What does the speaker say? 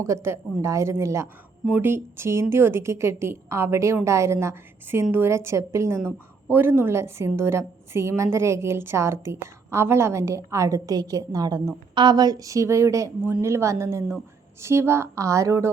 മുഖത്ത് ഉണ്ടായിരുന്നില്ല. മുടി ചീന്തിയൊതുക്കിക്കെട്ടി അവിടെയുണ്ടായിരുന്ന സിന്ദൂരച്ചെപ്പിൽ നിന്നും ഒരു നുള്ള് സിന്ദൂരം സീമന്തരേഖയിൽ ചാർത്തി അവൾ അവന്റെ അടുത്തേക്ക് നടന്നു. അവൾ ശിവയുടെ മുന്നിൽ വന്നു നിന്നു. ശിവ ആരോടോ.